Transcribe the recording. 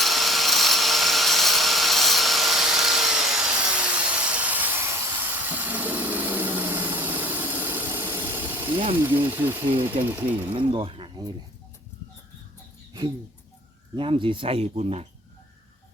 ยามอยู่ซื่อๆ จั่งซี้มันบ่หายแหละ ยามสิใส่พุ้นน่ะ